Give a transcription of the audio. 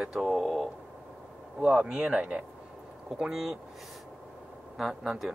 は見えないね。ここに、なんていう